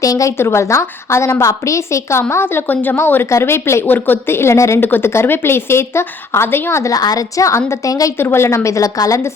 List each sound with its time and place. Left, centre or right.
0.0 s a sound: left
0.3 s a woman's voice: left
3.8 s speech: left
4.8 s speech: left
6.9 s a woman's voice: left
8.2 s a woman's voice: left